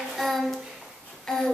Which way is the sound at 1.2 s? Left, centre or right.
Centre.